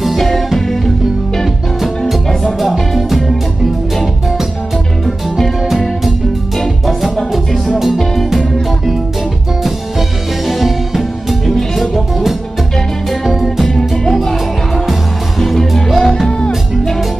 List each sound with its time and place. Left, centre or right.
0.0 s music: centre
1.8 s music: centre
5.6 s music: centre
7.3 s music: centre
16.3 s music: left